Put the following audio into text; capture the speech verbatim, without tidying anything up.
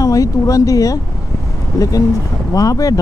वही तुरंत ही है, लेकिन वहाँ पे।